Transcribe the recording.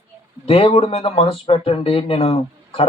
దేవుడి మీద మనసు పెట్టండి. నేను.